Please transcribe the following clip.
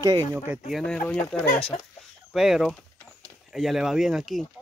Pequeño que tiene doña Teresa, pero ella le va bien aquí.